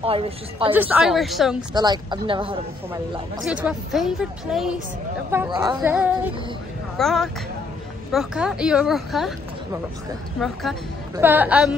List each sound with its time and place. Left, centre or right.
0.0 s speech: right
0.7 s a woman's voice: centre
1.7 s a woman's voice: centre
2.9 s a woman's voice: centre
10.4 s a woman's voice: centre